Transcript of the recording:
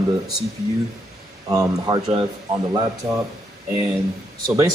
The CPU, the hard drive on the laptop. And so basically,